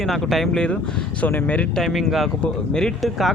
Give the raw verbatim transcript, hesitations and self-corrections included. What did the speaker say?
నాకు టైం లేదు. సో నేను మెరిట్ టైమింగ్ కాకపో మెరిట్ కాక.